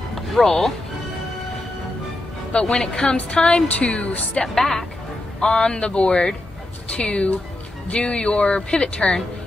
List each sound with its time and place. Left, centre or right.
0.1 s music: centre
2.6 s speech: centre
3.2 s speech: left
4.4 s speech: centre
5.7 s speech: left